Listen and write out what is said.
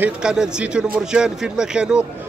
قناة زيتون مرجان فين ما كانوا.